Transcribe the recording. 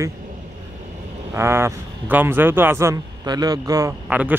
আর গম যেহেতু আছন, তাইলে আরেগ্গো।